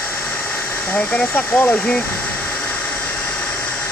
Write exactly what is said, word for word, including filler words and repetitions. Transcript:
Tá arrancando essa cola junto.